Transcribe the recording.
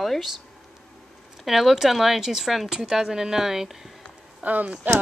And I looked online, and she's from 2009.